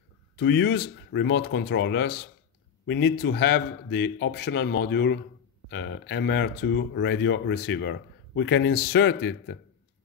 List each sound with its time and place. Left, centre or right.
0.4 s speech: left